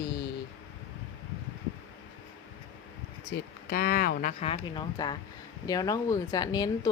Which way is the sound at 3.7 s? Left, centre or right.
Left.